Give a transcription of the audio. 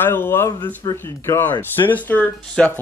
I love this freaking card. Sinister